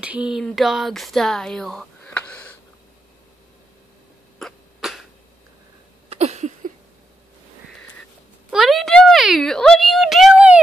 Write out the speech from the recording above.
Dog style. What are you doing? What are you doing?